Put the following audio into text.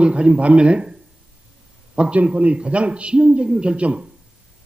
가진 반면에 박 정권의 가장 치명적인 결점은